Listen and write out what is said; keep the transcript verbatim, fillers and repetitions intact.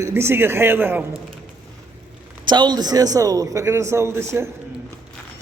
নিচে গিয়ে খাইয়া দেখাবো। চাউল দিছে, চাউল প্যাকেটের চাউল দিছে।